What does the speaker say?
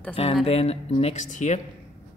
And Doesn't matter. Then next here.